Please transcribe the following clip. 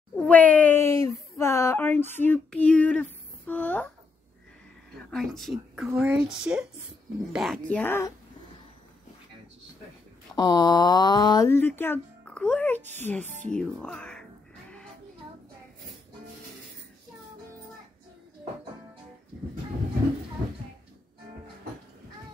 Wave, aren't you beautiful? Aren't you gorgeous? Back you up. Aw, look how gorgeous you are.